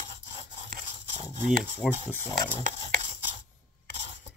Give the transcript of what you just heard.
I'll reinforce the solder.